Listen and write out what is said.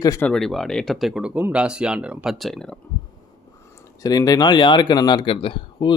கிருஷ்ணர் வழிபாடு ஏற்றத்தை கொடுக்கும். ராசியா நிறம் பச்சை நிறம். சரி, இன்றைய நாள் யாருக்கு நல்லா இருக்கிறது? Who